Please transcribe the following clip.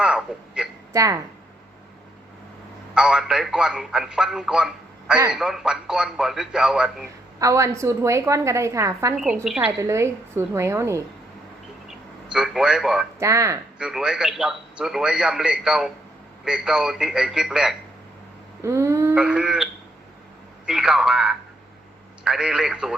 567 จ้า เอาอันไหนก่อน อันฟันก่อน ไอ้นอนฝันก่อนบ่ หรือจะเอาอัน เอาอันสูตรหวยก่อนก็ได้ค่ะ ฟันโค้งสุดท้ายไปเลย สูตรหวยเฮานี่ สูตรหวยบ่ จ้า สูตรหวยก็ย้ำ สูตรหวยย้ำเลขเก่า เลขเก่าที่ไอ้คลิปแรก ก็คือ 495 อันนี้เลขสูตร